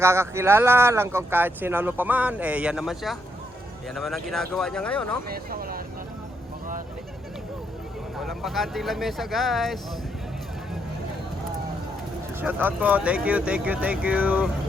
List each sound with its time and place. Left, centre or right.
0.0 s speech: centre
5.3 s speech: right
8.2 s speech: centre
12.4 s speech: centre